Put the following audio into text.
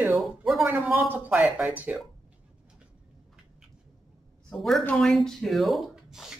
We're going to multiply it by 2. So we're going to